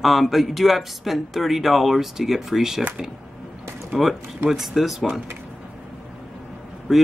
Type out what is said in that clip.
But you do have to spend $30 to get free shipping. What's this one?